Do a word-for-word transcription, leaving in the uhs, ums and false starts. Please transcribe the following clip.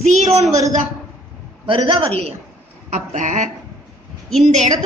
ஜீரோன்னு வருதா? வருதா வரலையா? அப்ப இந்த இடத்துல.